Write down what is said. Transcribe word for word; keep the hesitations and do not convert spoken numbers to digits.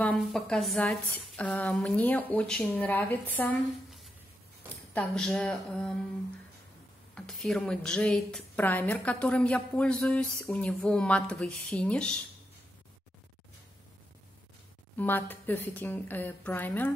Вам показать. Мне очень нравится также эм, от фирмы Jade праймер, которым я пользуюсь. У него матовый финиш. Matte Perfecting Primer.